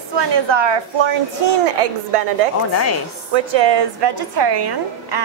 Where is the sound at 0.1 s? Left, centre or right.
Right.